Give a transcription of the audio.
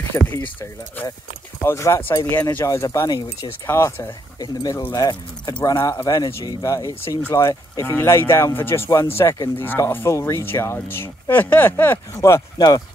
Look at these two. Look there. I was about to say the Energizer Bunny, which is Carter in the middle there, had run out of energy, but it seems like if he lay down for just 1 second, he's got a full recharge. Well, no,